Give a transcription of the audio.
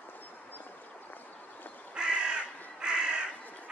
(no speech)